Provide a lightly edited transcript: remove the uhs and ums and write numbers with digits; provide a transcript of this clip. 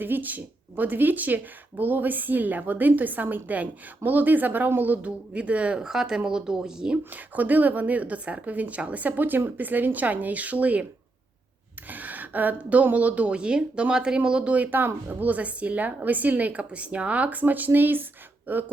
Двічі, бо двічі було весілля в один той самий день. Молодий забирав молоду від хати молодої. Ходили вони до церкви, вінчалися. Потім після вінчання йшли до молодої, до матері молодої. Там було застілля, весільний капусняк смачний з